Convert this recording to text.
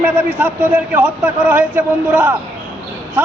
মেধাবী ছাত্রদেরকে হত্যা করা হয়েছে বন্ধুরা।